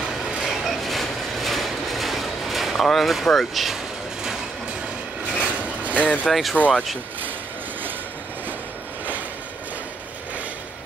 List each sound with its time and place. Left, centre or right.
0.4 s train: centre
3.3 s vehicle: centre
5.4 s a sound: right
6.2 s speech: centre
6.5 s speech: left